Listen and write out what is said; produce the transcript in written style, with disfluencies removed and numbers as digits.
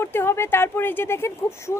করতে হবে। তারপর এই যে দেখেন খুব সুন্দর।